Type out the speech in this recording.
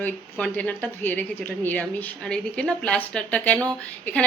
ওই কন্টেনারটা ধুয়ে রেখেছি, ওটা নিরামিষ। আর এইদিকে না প্লাস্টারটা কেন এখানে।